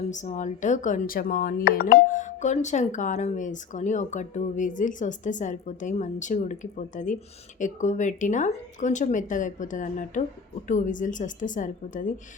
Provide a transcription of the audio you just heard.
Salt, కొంచెం onion, కొంచెం కారం వేసుకొని ఒక 2 విజిల్స్ వస్తే సరిపోతాయి. మంచిగా ఉడికిపోతుంది. ఎక్కువ పెట్టినా కొంచెం మెత్తగా అయిపోతుంది అన్నట్టు 2 విజిల్స్ వస్తే సరిపోతుంది.